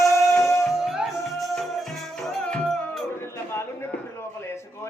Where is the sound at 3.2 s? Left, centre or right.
Left.